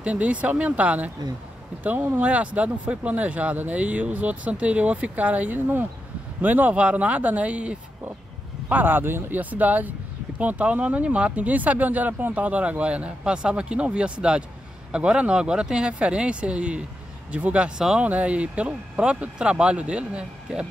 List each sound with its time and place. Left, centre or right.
0.0 s speech: centre